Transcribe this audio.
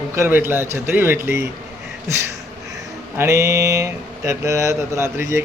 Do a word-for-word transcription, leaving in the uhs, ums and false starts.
Cooker भेटला, छत्री भेटली आणि त्यातल्या त्यात आता रात्रीची एक.